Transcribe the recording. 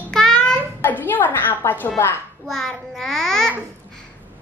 Kan. Bajunya warna apa coba? Warna.